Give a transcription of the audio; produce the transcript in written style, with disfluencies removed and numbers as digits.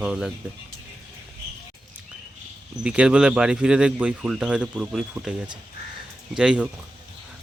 ভালো লাগবে। বিকেলবেলায় বাড়ি ফিরে দেখবো এই ফুলটা হয়তো পুরোপুরি ফুটে গেছে। যাই হোক।